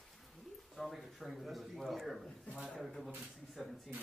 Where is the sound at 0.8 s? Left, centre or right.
Centre.